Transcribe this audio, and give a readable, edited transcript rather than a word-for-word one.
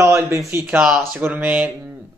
Però il Benfica, secondo me,